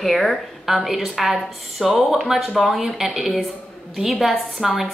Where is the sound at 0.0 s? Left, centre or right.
Centre.